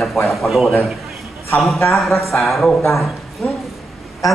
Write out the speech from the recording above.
ปล่อยอพอลโลแล้ว ขำก๊ากรักษาโรคได้